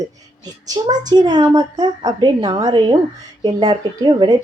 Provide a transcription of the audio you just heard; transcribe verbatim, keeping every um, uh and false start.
நிச்சயமாக சீர ஆமாக்கா அப்படின்னு நாரையும் எல்லார்கிட்டேயும் விடை.